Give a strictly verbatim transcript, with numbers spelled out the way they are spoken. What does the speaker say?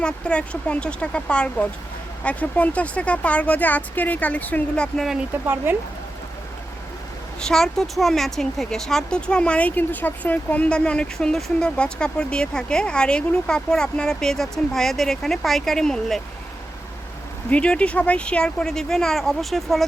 মাত্র একশো পঞ্চাশ টাকা পার গজ। একশো পঞ্চাশ টাকা পার গজে আজকের এই কালেকশনগুলো আপনারা নিতে পারবেন স্বার্থ ছোঁয়া ম্যাচিং থেকে। স্বার্থ ছোঁয়া মানেই কিন্তু সবসময় কম দামে অনেক সুন্দর সুন্দর গজ কাপড় দিয়ে থাকে। আর এগুলো কাপড় আপনারা পেয়ে যাচ্ছেন ভাইয়াদের এখানে পাইকারি মূল্যে। ভিডিওটি সবাই শেয়ার করে দিবেন আর অবশ্যই ফলো।